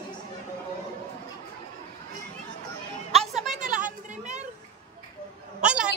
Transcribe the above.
Ah, sabay nila Andre Mer. Ay,